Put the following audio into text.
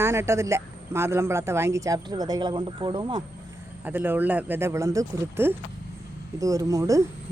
நான் நட்டதில்லை. மாதுளம்பழத்தை வாங்கி சாப்பிட்டுட்டு விதைகளை கொண்டு போடுவோமா, அதில் உள்ள விதை விழுந்து குருத்து. இது ஒரு மூடு.